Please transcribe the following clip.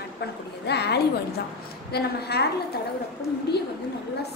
Add பண்ணக்கூடியது olive oil தான். இதை நம்ம ஹேரில் தடவுறப்போ முடியை வந்து நல்லா